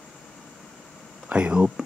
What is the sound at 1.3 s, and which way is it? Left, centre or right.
Speech, right.